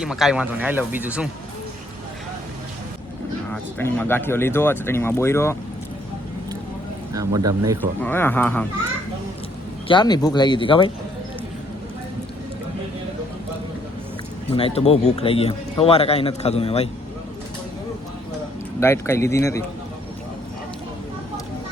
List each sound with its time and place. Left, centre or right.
0.0 s speech: centre
3.5 s a man's voice: centre
7.1 s speech: centre
8.0 s speech: centre
9.9 s a man's voice: centre
14.5 s a man's voice: centre
18.8 s a man's voice: centre